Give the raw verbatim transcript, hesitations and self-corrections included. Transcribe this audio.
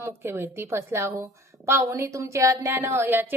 मुख्य व्यक्ती फसला हो. पाहुनी तुमचे अज्ञान याचे.